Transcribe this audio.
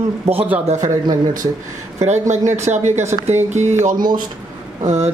बहुत ज़्यादा है फेराइट मैग्नेट से। फेराइट मैग्नेट से आप ये कह सकते हैं कि ऑलमोस्ट।